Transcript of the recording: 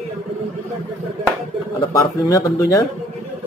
Ada parfumnya tentunya.